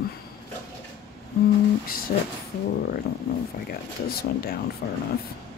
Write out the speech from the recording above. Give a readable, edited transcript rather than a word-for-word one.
Except for, I don't know if I got this one down far enough.